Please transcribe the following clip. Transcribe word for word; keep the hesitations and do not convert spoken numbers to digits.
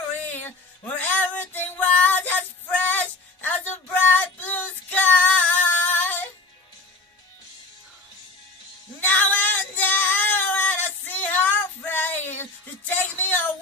Where everything was as fresh as a bright blue sky. Now and then when I see her face, she takes me away.